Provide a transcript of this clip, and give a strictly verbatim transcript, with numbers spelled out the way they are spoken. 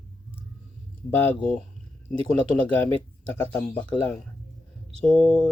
Bago, hindi ko na to nagamit, nakatambak lang. So,